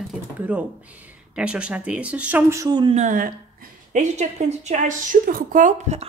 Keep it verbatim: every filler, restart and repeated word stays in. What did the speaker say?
Staat hij op het bureau. Daar zo staat hij. Het is een Samsung uh, laserjet printertje. Hij is super goedkoop.